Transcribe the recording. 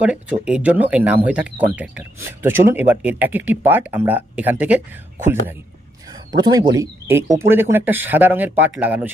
করে, তো এর জন্য এর নাম হয়ে থাকে কন্ট্রাক্টর। তো চলুন এবার এর এক একটি পার্ট আমরা এখান থেকে খুলতে থাকি। প্রথমেই বলি, এই ওপরে দেখুন একটা সাদা রঙের পার্ট লাগানো।